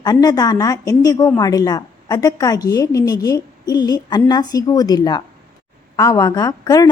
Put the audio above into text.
ಅನ್ನದಾನ ಎಂದಿಗೂ ಮಾಡಿಲ್ಲ. ಅದಕ್ಕಾಗಿಯೇ ನಿನಗೆ ಇಲ್ಲಿ ಅನ್ನ ಸಿಗುವುದಿಲ್ಲ. ಆವಾಗ ಕರ್ಣ.